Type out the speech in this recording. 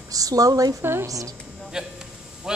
Slowly first? Yep.